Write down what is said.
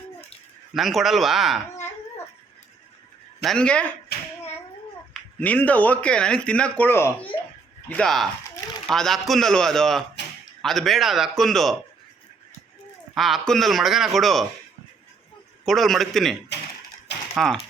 ನಂಗೆ ಕೊಡಲ್ವಾ? ನನಗೆ ನಿಂದ ಓಕೆ, ನನಗೆ ತಿನ್ನಕ್ಕೆ ಕೊಡು. ಇದಾ? ಅದು ಅಕ್ಕಂದಲ್ವಾ ಅದು? ಅದು ಬೇಡ, ಅದು ಅಕ್ಕಂದು. ಹಾಂ, ಅಕ್ಕಂದಲ್ಲಿ ಮಡ್ಗನ ಕೊಡು. ಕೊಡು, ಅಲ್ಲಿ ಮಡಗ್ತೀನಿ. ಹಾಂ.